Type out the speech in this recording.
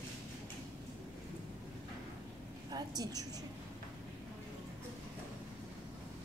把它挤出去。